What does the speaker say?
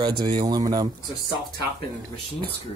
Threads of the aluminum. It's a self-tapping machine screw.